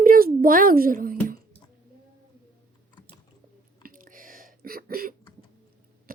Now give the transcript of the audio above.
Biraz bayağı güzel oynuyor.